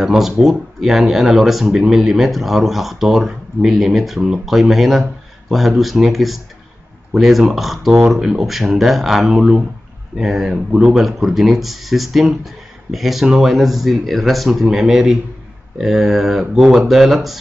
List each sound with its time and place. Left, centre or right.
0.0 s speech: centre